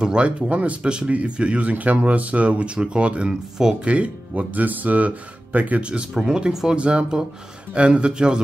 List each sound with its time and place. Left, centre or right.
0.0 s speech: centre
3.8 s speech: right